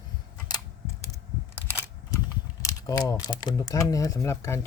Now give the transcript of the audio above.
ก็ขอบคุณทุกท่านนะฮะสำหรับการ